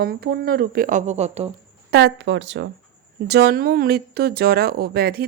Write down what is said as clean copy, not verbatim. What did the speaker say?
সম্পূর্ণরূপে অবগত। তাৎপর্য: জন্ম, মৃত্যু, জরা ও ব্যাধি।